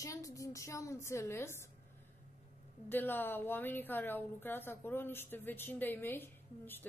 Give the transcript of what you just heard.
Din ce am înțeles de la oamenii care au lucrat acolo, niște vecini de-ai mei, niște